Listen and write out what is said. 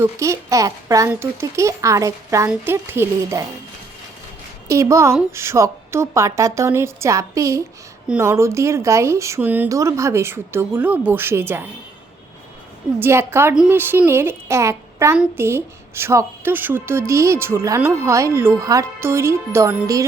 সুতোকে এক প্রান্ত থেকে আরেক প্রান্তে ঠেলে দেয় এবং শক্ত পাটাতনের চাপে নরদের গায়ে সুন্দরভাবে সুতোগুলো বসে যায়। জ্যাকার্ড মেশিনের এক প্রান্তে শক্ত সুতো দিয়ে ঝোলানো হয় লোহার তৈরি দণ্ডের।